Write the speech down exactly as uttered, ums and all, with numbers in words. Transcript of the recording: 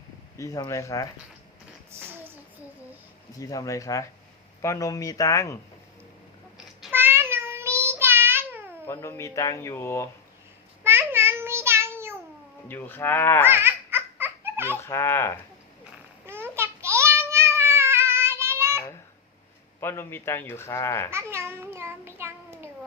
พี่ทำอะไรคะ ทีทำอะไรคะป้านมมีตังค์ ป้าหนุ่มมีดัง ป้านมมีตังค์อยู่ ป้าหนุ่มมีดังอยู่ อยู่ค่ะ อยู่ค่ะ หนูจับเองอะ ฮะป้านมมีตังค์อยู่ค่ะ ป้าหนุ่มมีดังอยู่